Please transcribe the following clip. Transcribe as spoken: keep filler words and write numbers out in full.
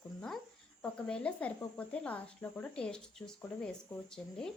ఒకవేళ సరిపోతే లాస్ట్లో కూడా టేస్ట్ చూసి కూడా వేసుకోవచ్చండి.